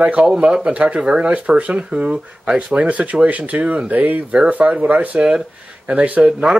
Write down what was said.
I called them up and talked to a very nice person who I explained the situation to, and they verified what I said, and they said, not a